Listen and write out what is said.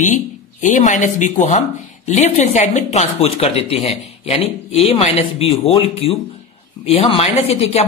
A minus B को हम left hand side में ट्रांसपोज कर देते हैं, यानी a minus b whole cube, यहां माइनस है तो क्या।